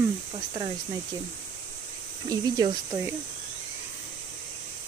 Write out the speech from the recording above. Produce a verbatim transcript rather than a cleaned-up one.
Постараюсь найти и видео с той.